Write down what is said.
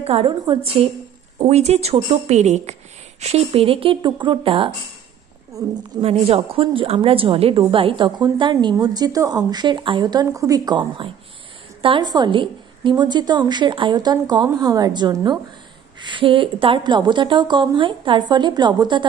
কারণ হচ্ছে ওই যে ছোট পেরেক, সেই পেরেকের টুকরোটা মানে যখন আমরা জলে ডোবাই তখন তার নিমজ্জিত অংশের আয়তন খুবই কম হয়। তার ফলে নিমজ্জিত অংশের আয়তন কম হওয়ার জন্য সে তার প্লবতাটাও কম হয়, তার ফলে প্লবতা।